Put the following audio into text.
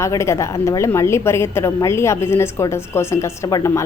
ఆగడు కదా. అందువల్ల మళ్ళీ పరిగెత్తడం, మళ్ళీ ఆ బిజినెస్ కోసం కష్టపడడం.